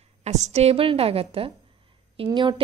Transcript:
അസ്റ്റേബിളിന്റെ അകത്ത് ഇങ്ങോട്ട്.